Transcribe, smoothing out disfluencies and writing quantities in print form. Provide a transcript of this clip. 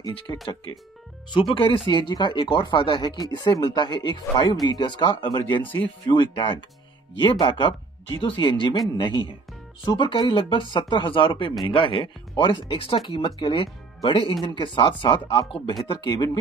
Inch के चक्के। Super carry CNG का एक और फायदा है कि इसे मिलता है एक 5 लीटर्स का emergency fuel tank. ये बैकअप जीतो CNG में नहीं है। सुपर कैरी लगभग 70,000 रुपए महंगा है और इस एक्स्ट्रा कीमत के लिए बड़े इंजन के साथ साथ आपको बेहतर केबिन भी।